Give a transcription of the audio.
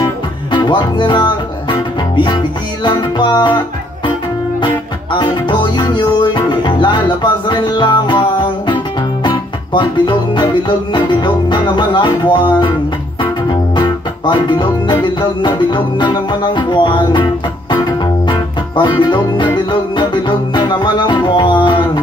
Huwag na lang pipigilan pa, ang toyo nyo'y lalabas rin lamang. Pag bilog na bilog na bilog na naman ang buwan. Pag bilog na bilog na bilog na naman ang buwan. Pag bilog na bilog na bilog na naman ang buwan.